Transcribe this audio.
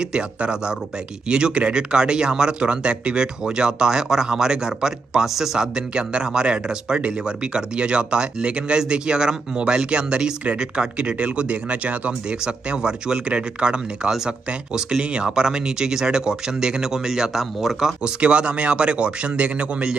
73,000 रुपए की। ये जो क्रेडिट कार्ड है ये हमारा तुरंत एक्टिवेट हो जाता है और हमारे घर पर 5 से 7 दिन के अंदर हमारे एड्रेस पर डिलीवर भी कर दिया जाता है। लेकिन गाइस देखिए, अगर हम मोबाइल के अंदर ही इस क्रेडिट कार्ड की डिटेल को देखना चाहें तो हम देख सकते हैं, virtual credit card हम निकाल सकते हैं। उसके लिए यहाँ पर हमें नीचे की साइड एक ऑप्शन देखने को मिल जाता है मोर का। उसके बाद हमें यहाँ पर एक ऑप्शन देखने को मिल